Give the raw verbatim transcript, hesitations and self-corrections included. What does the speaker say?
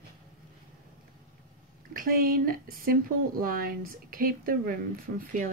Clean, simple lines keep the room from feeling